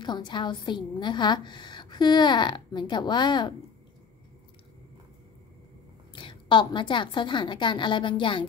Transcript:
ของชาวสิงห์นะคะ เพื่อเหมือนกับว่า ออกมาจากสถานการณ์อะไรบางอย่าง